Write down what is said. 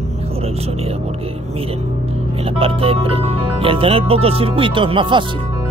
Mejor el sonido porque miren, en la parte de pre. Y al tener pocos circuitos es más fácil.